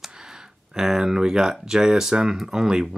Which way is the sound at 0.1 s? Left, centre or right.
Centre.